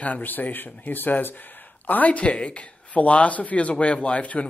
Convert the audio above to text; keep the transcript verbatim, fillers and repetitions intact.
Conversation. He says, I take philosophy as a way of life to